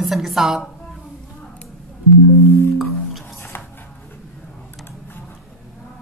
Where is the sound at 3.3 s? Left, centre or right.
Left.